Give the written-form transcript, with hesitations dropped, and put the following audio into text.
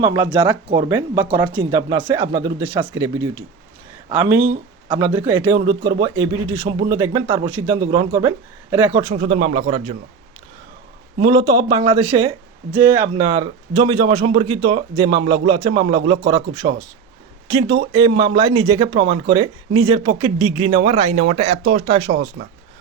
মামলা যারা করবেন বা করার চিন্তা ভাবনা আছে, আপনাদের উদ্দেশ্যে আজকের এই ভিডিওটি। আমি আপনাদেরকে এটাই অনুরোধ করব, এই ভিডিওটি সম্পূর্ণ দেখবেন, তারপর সিদ্ধান্ত গ্রহণ করবেন রেকর্ড সংশোধন মামলা করার জন্য। মূলত বাংলাদেশে যে আপনার জমি জমা সম্পর্কিত যে মামলাগুলো আছে, মামলাগুলো করা খুব সহজ, কিন্তু এই মামলায় নিজেকে প্রমাণ করে নিজের পক্ষে ডিগ্রি নেওয়া, রায় নেওয়াটা এতটা সহজ না।